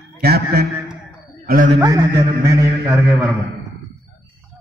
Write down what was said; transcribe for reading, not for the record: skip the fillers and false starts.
Captain அல்லது manager மேடையில் அருகே வரவும்.